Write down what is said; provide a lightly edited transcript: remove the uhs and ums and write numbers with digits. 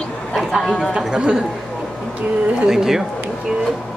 あ、いいですか。 Thank you. Thank you. Thank you.